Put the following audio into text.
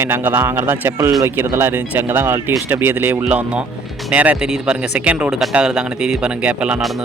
அங்கே தான் செப்பல் வைக்கிறதெல்லாம் இருந்துச்சு. அங்கே தான் கழட்டி வச்சுட்டு அப்படியே இதுலேயே உள்ளே வந்தோம். நேராக தெரியுது பாருங்கள், second road cut ஆகுறது அங்கே தெரியுது பாருங்கள். கேப்பெல்லாம் நடந்து.